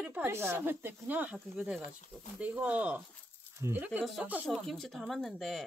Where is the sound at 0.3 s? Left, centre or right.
Right.